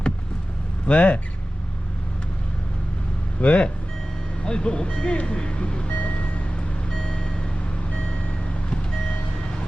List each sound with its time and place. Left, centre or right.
0.9 s speech: left
3.4 s speech: left
5.9 s vehicle: left
6.9 s vehicle: centre